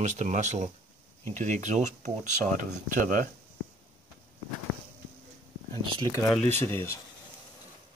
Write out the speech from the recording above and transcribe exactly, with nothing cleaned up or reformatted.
Mister Muscle into the exhaust port side of the turbo, and just look at how loose it is.